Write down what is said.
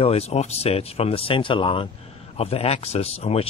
Is offset from the center line of the axis on which